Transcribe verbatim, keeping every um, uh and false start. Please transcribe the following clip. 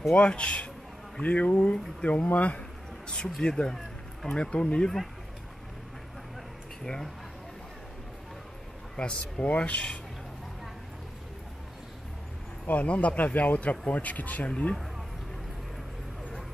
Passaporte, Rio deu uma subida, aumentou o nível. Aqui é passaporte. Ó, não dá pra ver a outra ponte que tinha ali.